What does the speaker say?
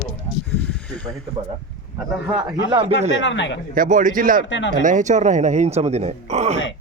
इथं बघा आता, ही लांबी झाली. येणार नाही का? ह्या बॉडीची लांब नाही, ह्याच्यावर नाही ना, हे इंचामध्ये नाही. नाही.